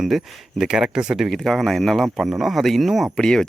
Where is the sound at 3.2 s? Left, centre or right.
Centre.